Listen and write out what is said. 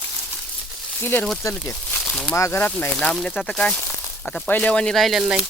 Clear होत चालत आहेत. मग मा घरात नाही लांबण्याचं आता काय, आता पहिल्यावानी राहिलेलं नाही.